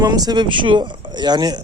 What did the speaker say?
Sebebi şu, yani.